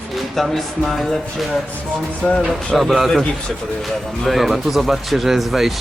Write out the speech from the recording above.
I tam jest najlepsze słońce, lepsze niż w Dobra, Egipcie, podejrzewam. Dobra, tu zobaczcie, że jest wejście.